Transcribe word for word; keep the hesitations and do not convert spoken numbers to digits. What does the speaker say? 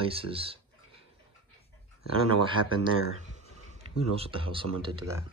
Places. I don't know what happened there. Who knows what the hell someone did to that.